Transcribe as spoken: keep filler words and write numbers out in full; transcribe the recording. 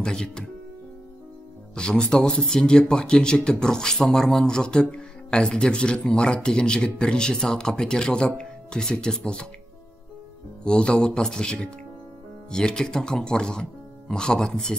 Да кеттім. Жұмыста осы сендей аппақ келіншекті бір құшсам арманым жоқ деп әзілдеп жүретін Марат деген жігіт бірнеше сағатқа пәтер жалдап төсектес болдық. Ол да отбасылы жігіт. Еркектің қамқорлығын, махаббатын сезді.